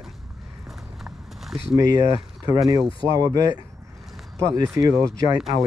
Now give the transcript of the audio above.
This is my perennial flower bit. Planted a few of those giant